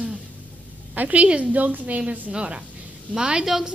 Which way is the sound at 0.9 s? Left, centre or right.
Right.